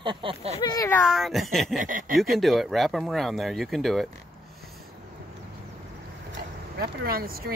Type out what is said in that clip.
Put it on. You can do it. Wrap them around there. You can do it. Wrap it around the string.